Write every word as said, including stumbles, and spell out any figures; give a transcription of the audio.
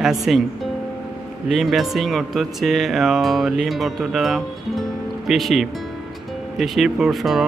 Async, limb async অর্থ হচ্ছে, limb অর্থটা পেশি, পেশির প্রসরণ।